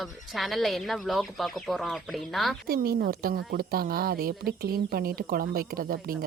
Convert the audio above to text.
சேனல்ல என்ன vlog பார்க்க போறோம் அப்படின்னா, மீன் ஒருத்தவங்க கொடுத்தாங்க. அதை எப்படி க்ளீன் பண்ணிட்டு குழம்பு வைக்கிறது அப்படிங்கிற.